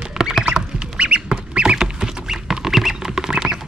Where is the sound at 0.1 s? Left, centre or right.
Centre.